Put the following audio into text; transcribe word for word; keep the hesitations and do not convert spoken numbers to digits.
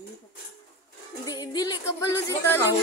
Di, dili ka balo si Tali.